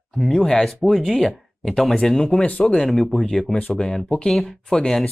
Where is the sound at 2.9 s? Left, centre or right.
Centre.